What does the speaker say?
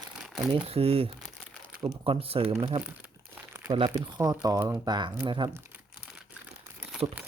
อันนี้คือ อุปกรณ์เสริมนะครับ เวลาเป็นข้อต่อต่างๆนะครับ สุด